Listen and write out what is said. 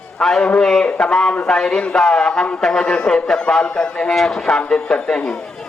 आए हुए तमाम ज़ायरीन का हम तहे दिल से इस्तकबाल करते हैं, खुशामदीद करते हैं।